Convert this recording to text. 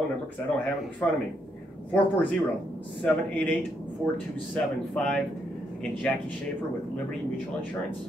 Number because I don't have it in front of me. 440-788-4275. Again, Jackie Schaefer with Liberty Mutual Insurance.